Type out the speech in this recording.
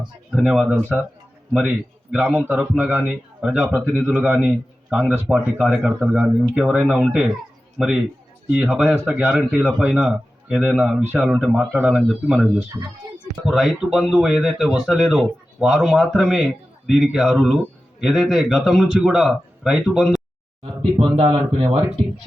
ధన్యవాదాలు సార్. మరి గ్రామం తరపున కానీ, ప్రజాప్రతినిధులు కానీ, కాంగ్రెస్ పార్టీ కార్యకర్తలు కానీ ఇంకెవరైనా ఉంటే మరి ఈ అభయహస్త గ్యారంటీల పైన ఏదైనా విషయాలు ఉంటే మాట్లాడాలని చెప్పి మనం చేస్తున్నాం. రైతు బంధువు ఏదైతే వస్తలేదో వారు మాత్రమే దీనికి అర్హులు. ఏదైతే గతం నుంచి కూడా రైతు బంధు లబ్ధి పొందాలనుకునే వారు టిక్.